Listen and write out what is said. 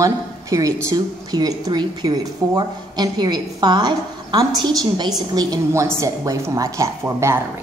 Period 2, period 3, period 4, and period 5. I'm teaching basically in one set way for my Cat 4 battery.